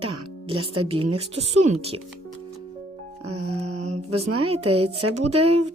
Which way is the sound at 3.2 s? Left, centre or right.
Right.